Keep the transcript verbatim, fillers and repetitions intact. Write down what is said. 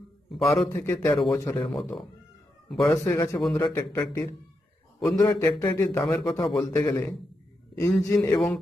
বারো থেকে তেরো বছরের মতো বয়স হয়ে গেছে বন্ধুরা ট্র্যাক্টরটির। বন্ধুরা, ট্র্যাক্টরটির দামের কথা বলতে গেলে ইঞ্জিন এবং